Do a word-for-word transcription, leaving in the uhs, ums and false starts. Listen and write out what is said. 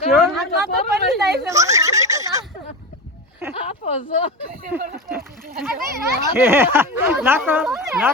નાખો.